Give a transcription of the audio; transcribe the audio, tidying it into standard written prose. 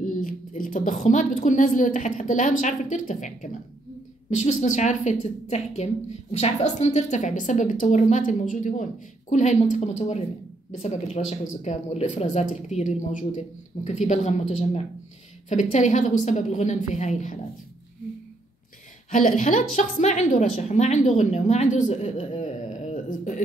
التضخمات بتكون نازله لتحت حتى لها مش عارفه ترتفع كمان، مش بس مش عارفه تحكم، ومش عارفه أصلا ترتفع بسبب التورمات الموجودة هون. كل هاي المنطقة متورمه بسبب الرشح والزكام والافرازات الكثير الموجودة، ممكن في بلغم متجمع، فبالتالي هذا هو سبب الغنن في هاي الحالات. هلا الحالات شخص ما عنده رشح وما عنده غنه وما عنده.